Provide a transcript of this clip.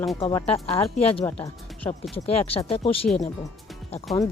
লঙ্কা বাটা আর পেঁয়াজ বাটা সব কিছুকে একসাথে কষিয়ে নেব। এখন।